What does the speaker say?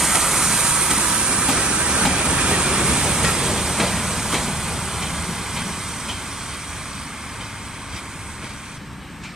(no speech)